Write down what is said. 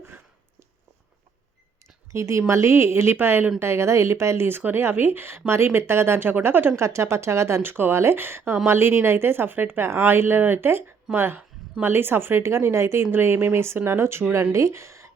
ఇది మళ్ళీ ఎల్లిపాయలు ఉంటాయి కదా, ఎల్లిపాయలు తీసుకొని అవి మరీ మెత్తగా దంచకుండా కొంచెం కచ్చా పచ్చాగా దంచుకోవాలి. మళ్ళీ నేనైతే సపరేట్ ఆయిల్ అయితే మళ్ళీ సపరేట్గా నేనైతే ఇందులో ఏమేమి వేస్తున్నానో చూడండి.